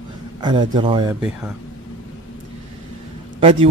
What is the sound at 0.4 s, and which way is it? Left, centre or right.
Speech, centre.